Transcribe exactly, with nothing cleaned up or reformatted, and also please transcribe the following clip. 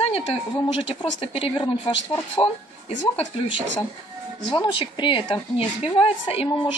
Заняты, вы можете просто перевернуть ваш смартфон, и звук отключится. Звоночек при этом не сбивается, и мы можем